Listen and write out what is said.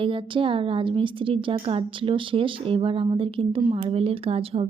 গেছে। আর রাজমিস্ত্রির যা কাজ ছিল শেষ, এবার আমাদের কিন্তু মার্বেলের কাজ হবে।